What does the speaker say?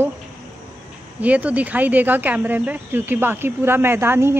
ये तो दिखाई देगा कैमरे में क्योंकि बाकी पूरा मैदान ही है।